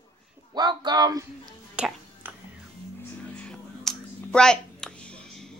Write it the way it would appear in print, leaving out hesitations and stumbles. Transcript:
Welcome. Okay. Right.